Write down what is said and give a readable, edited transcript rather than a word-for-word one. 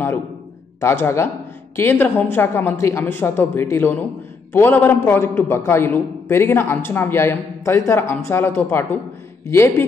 తాజాగా కేంద్ర హోంశాఖ మంత్రి అమిత్ షాతో భేటీలోనూ పోలవరం ప్రాజెక్టు బకాయిలు, పెరిగిన అంచనా వ్యయం తదితర అంశాలతో పాటు ఏపీ.